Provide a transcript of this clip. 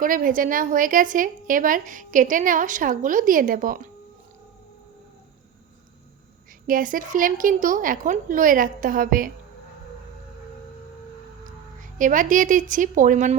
করে ভেজে নেওয়া হয়ে গেছে। এবার কেটে নেওয়া শাকগুলো দিয়ে দেব। গ্যাসের ফ্লেম কিন্তু এখন লোয়ে রাখতে হবে। এবার দিয়ে দিচ্ছি পরিমাণ।